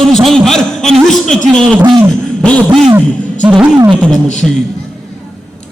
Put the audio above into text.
সংহার, আমি উষ্ণ চির অধীন, বল বীর চির উন্নত মম শির।